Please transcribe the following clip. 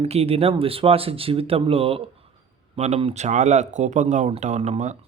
ఈ దినం విశ్వాస జీవితంలో మనం చాలా కోపంగా ఉంటా ఉన్నామా?